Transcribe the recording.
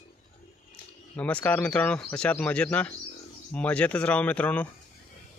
नमस्कार मित्रांनो, कशात? मजेत ना? मजेतच राहा मित्रांनो.